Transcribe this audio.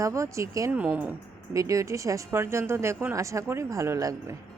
Chicken momo. ভিডিওটি শেষ পর্যন্ত দেখুন, আশা করি ভালো লাগবে।